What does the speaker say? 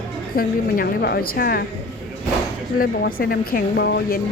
เครื่องดื่มมันหยังเลยว่าเอาชา เลยบอกว่าใส่น้ำแข็งบ่เย็น